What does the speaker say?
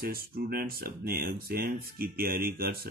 Students अपने exams की तैयारी कर।